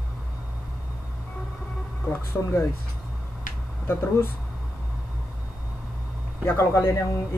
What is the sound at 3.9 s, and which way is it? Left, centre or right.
Speech, left.